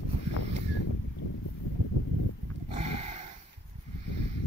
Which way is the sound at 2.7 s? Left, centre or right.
Centre.